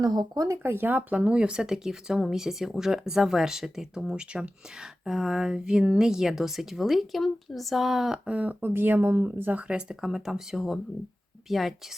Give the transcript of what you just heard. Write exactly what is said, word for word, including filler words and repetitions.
Даного коника я планую все-таки в цьому місяці вже завершити, тому що він не є досить великим за об'ємом, за хрестиками, там всього п'ять.